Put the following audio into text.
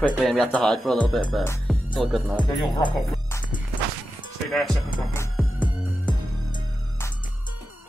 Quickly, and we had to hide for a little bit, but it's all good now. You'll rock up. Stay there a second.